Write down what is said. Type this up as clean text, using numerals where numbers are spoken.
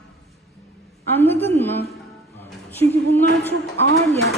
Anladın mı? Çünkü bunlar çok ağır ya.